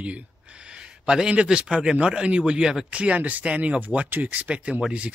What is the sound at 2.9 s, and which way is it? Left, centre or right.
Speech, right.